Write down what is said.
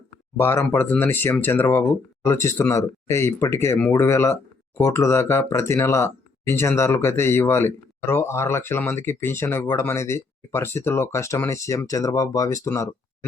భారం పడుతుందని సీఎం చంద్రబాబు ఆలోచిస్తున్నారు. అంటే ఇప్పటికే 3,000 కోట్ల దాకా ప్రతి నెల పింఛన్దారులకైతే ఇవ్వాలి. మరో 6 లక్షల మందికి పింఛన్ ఇవ్వడం అనేది ఈ పరిస్థితుల్లో కష్టమని సీఎం చంద్రబాబు భావిస్తున్నారు.